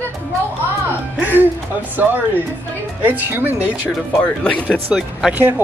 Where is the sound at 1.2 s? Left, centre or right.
Right.